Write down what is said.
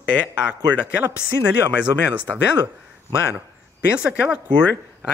É a cor daquela piscina ali, ó, mais ou menos, tá vendo? Mano, pensa aquela cor.